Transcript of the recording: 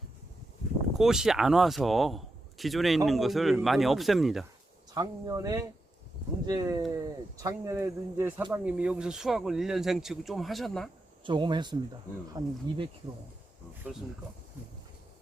꽃이 안 와서 기존에 있는 것을 하고 이제 많이 이거는 없앱니다. 작년에도 이제 사장님이 여기서 수확을 1년생 치고 좀 하셨나? 조금 했습니다. 한 200kg. 그렇습니까?